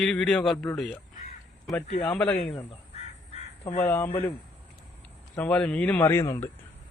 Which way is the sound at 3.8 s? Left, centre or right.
Centre.